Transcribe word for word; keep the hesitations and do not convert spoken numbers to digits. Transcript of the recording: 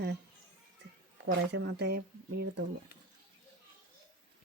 കുറേശ്ശെ മാത്രമേ വീഴത്തുള്ളൂ.